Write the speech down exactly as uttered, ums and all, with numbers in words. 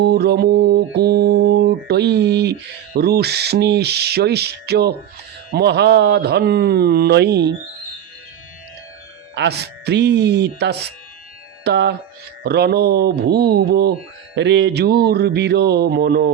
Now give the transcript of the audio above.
কেয়ূরমুকুটৈ রুষ্ণিশৈশ্চ মহাধন্যৈ আস্ত্রীতাস্তা রণভুব রেজুর্বীর মন।